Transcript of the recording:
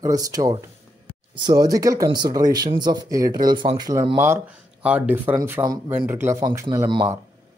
Restored. Surgical considerations of atrial functional MR are different from ventricular functional MR.